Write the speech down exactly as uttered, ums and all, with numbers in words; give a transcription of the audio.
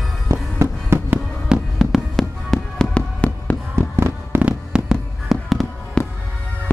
(no speech)